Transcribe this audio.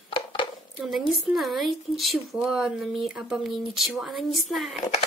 Она не знает ничего, обо мне ничего она не знает.